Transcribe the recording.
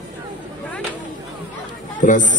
Teraz.